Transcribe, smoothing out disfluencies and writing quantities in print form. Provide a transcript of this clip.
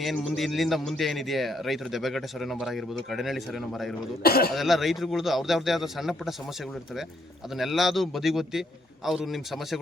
ಏನು ಮುಂದೆ ಇಲ್ಲಿಂದ ಮುಂದೆ ಏನಿದೆ, ರೈತರು ದೆಬ್ಬೆಘಟ್ಟೆ ಸರ್ವೆ ನಂಬರ್ ಆಗಿರ್ಬೋದು, ಕಡೆನಹಳ್ಳಿ ಸರ್ವೆ ನಂಬರ್ ಆಗಿರ್ಬೋದು, ಅದೆಲ್ಲ ರೈತರುಗಳದ್ದು ಅವ್ರದ್ದೇ ಅವ್ರದ್ದೇ ಆದ ಸಣ್ಣ ಪುಟ್ಟ ಸಮಸ್ಯೆಗಳು ಇರ್ತವೆ. ಅದನ್ನೆಲ್ಲದು ಬದಿಗೊತ್ತಿ ಅವರು ನಿಮ್ಮ ಸಮಸ್ಯೆಗಳು.